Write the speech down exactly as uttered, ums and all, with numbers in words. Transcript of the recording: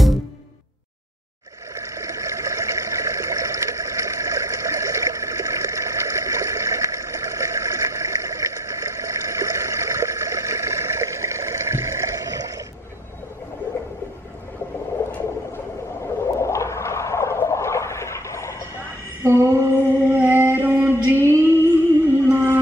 Oh, Erundina.